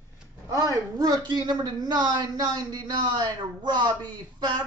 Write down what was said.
All right, rookie number to 999, Robby Fabbri.